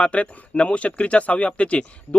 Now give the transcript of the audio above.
पात्र आहेत. नमो शेतकरीच्या सहाव्या हप्त्याचे.